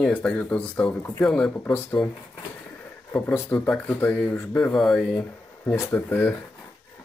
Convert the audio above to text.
Nie jest tak, że to zostało wykupione, po prostu tak tutaj już bywa i niestety.